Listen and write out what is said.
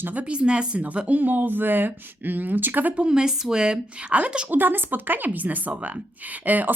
Nowe biznesy, nowe umowy, ciekawe pomysły, ale też udane spotkania biznesowe.